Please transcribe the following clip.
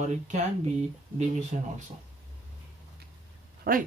Or it can be division also. Right.